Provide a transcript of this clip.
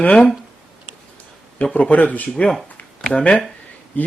옆으로 버려 두시고요. 그 다음에 이